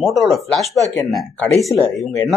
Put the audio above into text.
மோட்டரோட flashback என்ன, கடைசியில இவங்க என்ன